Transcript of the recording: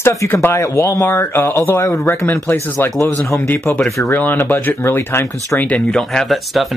Stuff you can buy at Walmart, although I would recommend places like Lowe's and Home Depot, but if you're real on a budget and really time constrained and you don't have that stuff and